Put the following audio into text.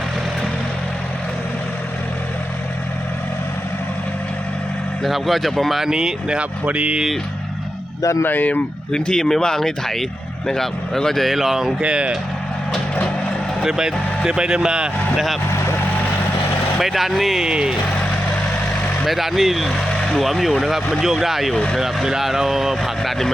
นะครับก็จะประมาณนี้นะครับ พอดี ด้านในพื้นที่ไม่ว่างให้ไถนะครับ แล้วก็จะได้ลองแค่ เดินไปเดินไปเดินมานะครับ ใบดันนี่ หลวมอยู่นะครับ มันโยกได้อยู่นะครับ เวลาเราผลักดันนี่